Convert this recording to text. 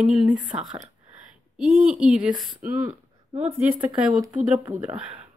Ванильный сахар. И ирис. Ну вот здесь такая вот пудра-пудра.